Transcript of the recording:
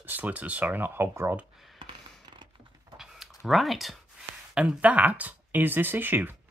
Slitters, sorry, not Hobgrot. Right, and that is this issue.